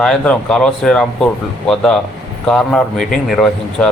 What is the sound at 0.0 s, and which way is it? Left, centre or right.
Speech, centre.